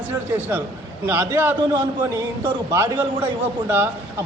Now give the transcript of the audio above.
Consider చేసినారు. ఇంకా అదే అదను అనుకొని ఇంతవరకు బాడిగలు కూడా ఇవ్వకుండా.